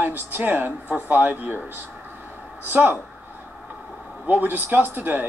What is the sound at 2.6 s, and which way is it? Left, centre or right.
Speech, right.